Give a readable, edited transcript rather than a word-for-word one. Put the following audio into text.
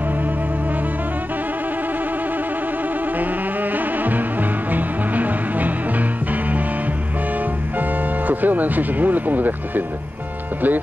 Voor veel mensen is het moeilijk om de weg te vinden. Het leven.